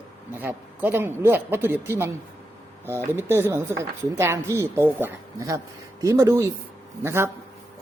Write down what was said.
นะครับ ก็ต้องเลือกวัตถุดิบที่มัน diameter ซึ่งหมายถึงศูนย์กลางที่โตกว่านะครับ ทีนี้มาดูอีกนะครับ